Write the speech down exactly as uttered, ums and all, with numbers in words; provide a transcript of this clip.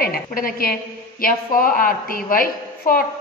ഇവിടെ നോക്കിയേ, F O R T Y forty.